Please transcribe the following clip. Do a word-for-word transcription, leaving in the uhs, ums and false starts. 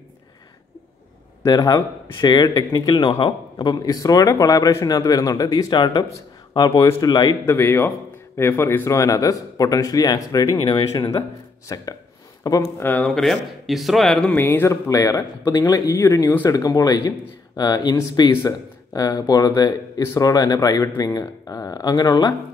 There have shared technical know-how. അപ്പം ഇസ്രോയുടെ കൊളാബറേഷനകത്ത് വരുന്നുണ്ട്. The startups are poised to light the way of way for ISRO and others, potentially accelerating innovation in the sector. അപ്പം ആ, നമുക്കറിയാം ഇസ്രോ ആയിരുന്നു major player. അപ്പോൾ നിങ്ങൾ ഈ ഒരു ന്യൂസ് എടുക്കുമ്പോഴേക്കും ഇൻസ്പേസ് പോലത്തെ ഇസ്രോയുടെ തന്നെ പ്രൈവറ്റ് വിങ്, അങ്ങനെയുള്ള.